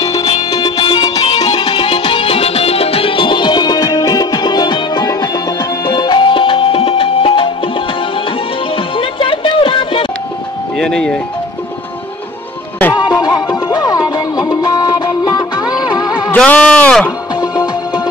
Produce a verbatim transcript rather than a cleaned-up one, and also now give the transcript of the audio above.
ये नहीं है। जो।